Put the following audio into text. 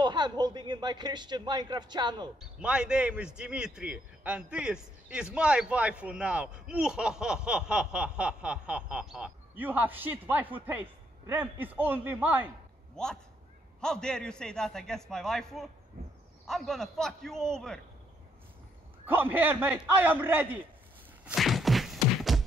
Hand-holding in my Christian Minecraft channel. My name is Dimitri, and this is my waifu now. You have shit waifu taste. Rem is only mine. What? How dare you say that against my waifu? I'm gonna fuck you over. Come here, mate. I am ready.